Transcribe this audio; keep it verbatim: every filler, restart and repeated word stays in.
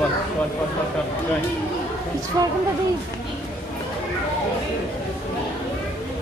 Koş koş koş koş koş. Hiç farkında değil.